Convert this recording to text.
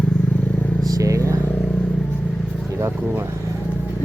Share 幾多久啊？